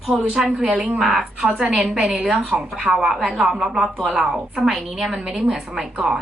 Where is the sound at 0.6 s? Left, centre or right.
Right.